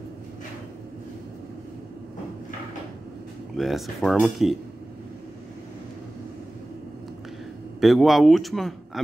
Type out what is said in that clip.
Dessa forma aqui. Pegou a última, a